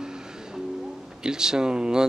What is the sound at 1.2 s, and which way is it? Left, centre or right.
Speech, centre.